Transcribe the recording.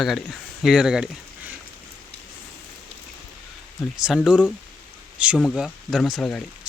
ಗಾಡಿ, ಹಿರಿಯರ ಗಾಡಿ ನೋಡಿ. ಸಂಡೂರು ಶಿವಮೊಗ್ಗ ಧರ್ಮಸ್ಥಳ ಗಾಡಿ.